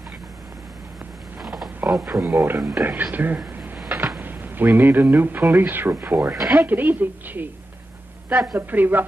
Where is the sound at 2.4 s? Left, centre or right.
Right.